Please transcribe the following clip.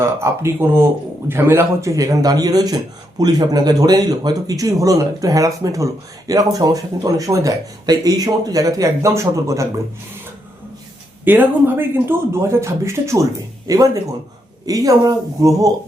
আপনি কোনো ঝামেলা হচ্ছে সেখানে দাঁড়িয়ে রয়েছেন, পুলিশ আপনাকে ধরে নিল, হয়তো কিছুই হলো না, একটু হ্যারাসমেন্ট হলো, এরকম সমস্যা কিন্তু অনেক সময় দেয়। তাই এই সমস্ত জায়গা থেকে একদম সতর্ক থাকবেন। এরকমভাবেই কিন্তু 2026টা চলবে। এবার দেখুন, এই যে আমরা গ্রহ